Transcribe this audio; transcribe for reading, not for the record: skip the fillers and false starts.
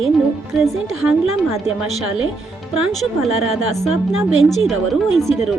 Crescent ಆಂಗ್ಲ ಮಾಧ್ಯಮ ಶಾಲೆ ಪ್ರಾಂಶುಪಾಲರಾದ ಸಪ್ನಾ ಬೆಂಜಿರವರು ವಹಿಸಿದರು.